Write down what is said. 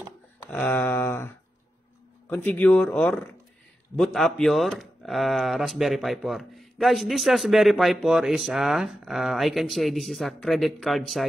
configure or boot up your Raspberry Pi 4. Guys, this Raspberry Pi 4 is I can say this is a credit card size.